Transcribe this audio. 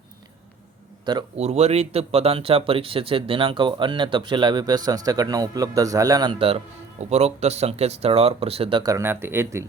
तर उर्वरित पदांच्या परीक्षेचे दिनांक व अन्य तपशील IBPS संस्थेकडून उपलब्ध झाल्यानंतर उपरोक्त संकेतस्थळावर प्रसिद्ध करण्यात येतील.